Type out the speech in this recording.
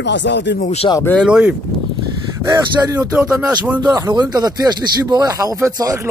עשה אותי מאושר, באלוהים. איך שאני נותן לו את ה-180 דולר, אנחנו רואים את הדתי השלישי בורח, הרופא צועק לו.